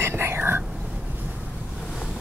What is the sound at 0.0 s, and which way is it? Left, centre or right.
Whispering, right.